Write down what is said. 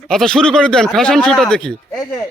আচ্ছা, শুরু করে দেন, ফ্যাশন শোটা দেখি। এই যে।